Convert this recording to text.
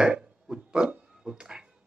उत्पन्न होता है।